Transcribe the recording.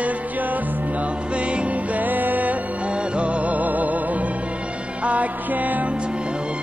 There's just nothing there at all. I can't help.